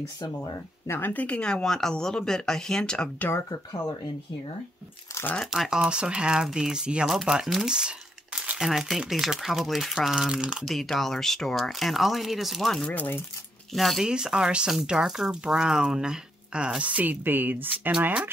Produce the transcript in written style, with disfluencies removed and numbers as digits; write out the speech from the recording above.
Similar. Now I'm thinking I want a little bit, a hint of darker color in here, but I also have these yellow buttons, and I think these are probably from the dollar store, and all I need is one really. Now these are some darker brown seed beads, and I